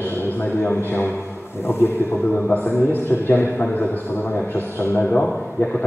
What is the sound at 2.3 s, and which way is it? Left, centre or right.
A man's voice, left.